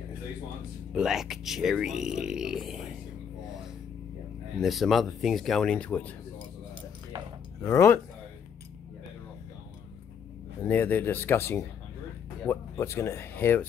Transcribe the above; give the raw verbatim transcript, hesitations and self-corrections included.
These ones. Black cherry. And there's some other things going into it. All right. And now they're discussing what, what's going to, how it's